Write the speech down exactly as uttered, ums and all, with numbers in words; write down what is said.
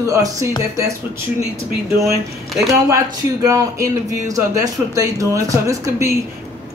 Or see that that's what you need to be doing. They're gonna watch you go on interviews, or that's what they doing. So this could be